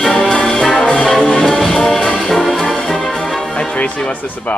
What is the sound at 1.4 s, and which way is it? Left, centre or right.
Music, centre.